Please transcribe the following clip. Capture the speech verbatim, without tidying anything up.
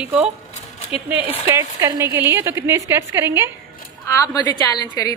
को कितने स्क्वाट्स करने के लिए, तो कितने स्क्वाट्स करेंगे? आप मुझे चैलेंज करिए।